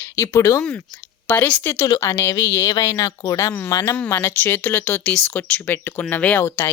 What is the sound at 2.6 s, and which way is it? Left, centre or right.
Speech, left.